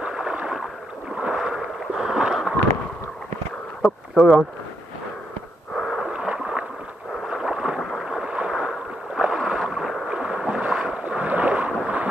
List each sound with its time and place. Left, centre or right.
0.0 s rowboat: centre
3.8 s speech: centre
5.8 s wheeze: centre
6.1 s rowboat: centre
7.2 s boat: centre
8.0 s rowboat: centre
10.1 s boat: centre